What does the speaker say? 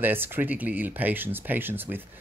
There's critically ill patients, patients with